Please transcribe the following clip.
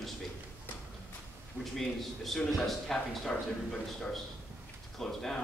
To speak. Which means as soon as that tapping starts, everybody starts to close down.